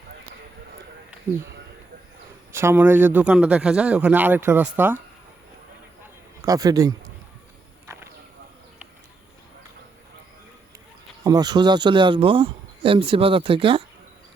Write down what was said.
সামনে যে দোকানটা দেখা যায় ওখানে আরেকটা রাস্তা কার্পেটিং। আমরা সোজা চলে আসব এমসি বাজার থেকে।